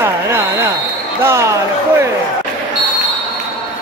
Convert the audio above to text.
Nada, nada, nada. Dale, juega.